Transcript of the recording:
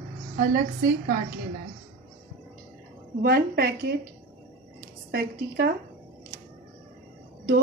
अलग से काट लेना है। 1 पैकेट स्पैगेटी का, 2।